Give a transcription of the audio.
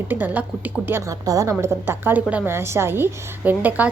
நல்லா குட்டி குட்டியாக நறுக்கினா தான் நம்மளுக்கு அந்த தக்காளி கூட மேஷ் ஆகி வெண்டைக்காய்.